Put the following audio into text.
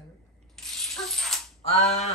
あ。